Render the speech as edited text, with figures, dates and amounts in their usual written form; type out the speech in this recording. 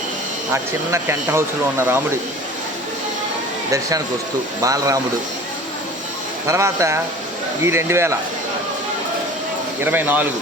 ఆ చిన్న టెంట్ హౌస్లో ఉన్న రాముడి దర్శనానికి వస్తూ బాలరాముడు. తర్వాత ఈ 2024.